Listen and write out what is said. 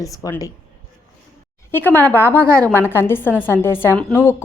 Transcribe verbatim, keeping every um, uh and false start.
తెలుసుకోండి. ఇక మన బాబాగారు మనకు అందిస్తున్న సందేశం, నువ్వు.